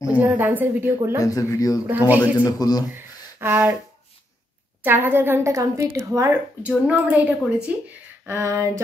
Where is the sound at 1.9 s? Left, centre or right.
Right.